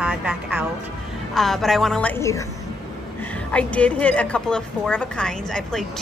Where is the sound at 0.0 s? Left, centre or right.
Centre.